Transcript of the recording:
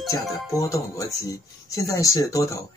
价的波动逻辑，现在是多头。